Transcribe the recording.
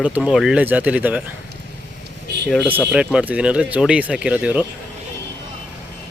ಎರಡು ತುಂಬ ಒಳ್ಳೆ ಜಾತಿಲಿದ್ದಾವೆ. ಇವೆರಡು ಸಪ್ರೇಟ್ ಮಾಡ್ತಿದ್ದೀನಿ. ಅಂದರೆ ಜೋಡಿ ಸಾಕಿರೋದು ಇವರು.